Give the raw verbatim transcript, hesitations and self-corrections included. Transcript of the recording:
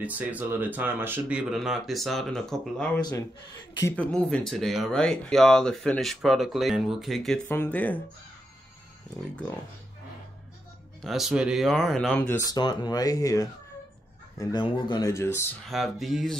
It saves a little time. I should be able to knock this out in a couple hours and keep it moving today, all right? Y'all, the finished product, and we'll kick it from there. Here we go. That's where they are, and I'm just starting right here. And then we're gonna just have these.